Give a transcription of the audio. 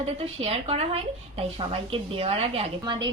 তো শেয়ার করা হয়নি, তাই সবাইকে দেওয়ার আগে আগে আমাদের।